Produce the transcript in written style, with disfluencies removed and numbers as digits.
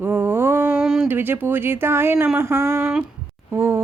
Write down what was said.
ఓం ద్విజపూజితాయ నమః.